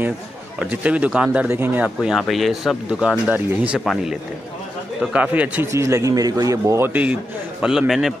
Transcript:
और जितने भी दुकानदार देखेंगे आपको यहाँ पे, ये सब दुकानदार यहीं से पानी लेते हैं। तो काफ़ी अच्छी चीज़ लगी मेरे को ये, बहुत ही मतलब मैंने।